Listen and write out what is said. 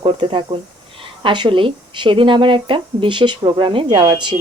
করতে থাকুন। আসলেই সেদিন আমার একটা বিশেষ প্রোগ্রামে যাওয়ার ছিল।